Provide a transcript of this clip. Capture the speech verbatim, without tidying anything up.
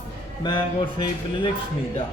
Mango ഷേപ്പിൽ ലക്ഷ്മി.